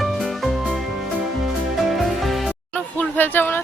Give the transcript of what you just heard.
ফুল ফেলছে মনে।